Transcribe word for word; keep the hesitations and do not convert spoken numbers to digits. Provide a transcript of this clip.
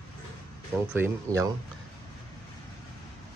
Nhấn phím, nhấn.